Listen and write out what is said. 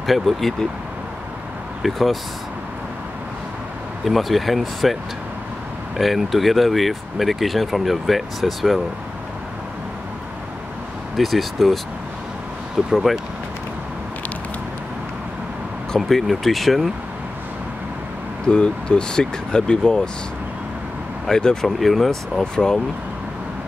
Pet will eat it because it must be hand fed and together with medication from your vets as well. This is to provide complete nutrition to sick herbivores, either from illness or from